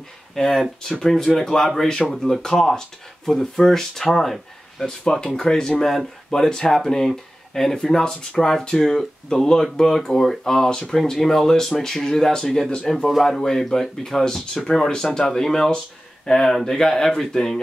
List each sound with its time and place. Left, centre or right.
0.3 s speech: centre
6.5 s speech: centre